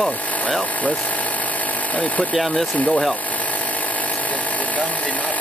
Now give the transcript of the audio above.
Oh, well, let me put down this and go help.